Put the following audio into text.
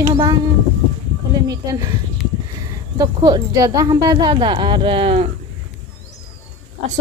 ᱦᱚᱸ ᱵᱟᱝ, ᱠᱷᱟᱹᱞᱤ ᱢᱤᱫᱴᱮᱱ ᱫᱚ ᱠᱷᱩᱵ ᱡᱟᱫᱟ ᱦᱚᱸ ᱵᱟᱭ ᱫᱟᱜ ᱮᱫᱟ ᱟᱨ।